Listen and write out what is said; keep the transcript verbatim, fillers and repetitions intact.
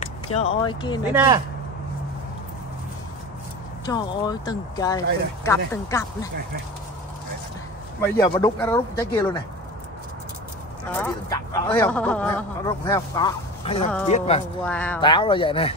Trời ơi, kia nữa. Nè. Trời ơi, từng cây, từng Đây, đây, đây. cặp, Từng cặp này. Bây giờ mà đút nó rút trái kia luôn nè. Đó. Từng cặp đó, thấy không? Rút thấy không? Nó rút thấy không? Đó, thấy không? Biết mà. Wow. Táo là vậy nè.